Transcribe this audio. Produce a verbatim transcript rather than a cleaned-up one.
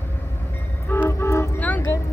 No, I'm good.